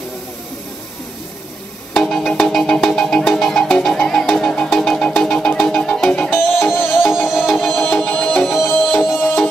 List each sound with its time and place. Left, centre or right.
2.0 s music: centre
6.3 s music: left
6.9 s music: centre
7.7 s music: left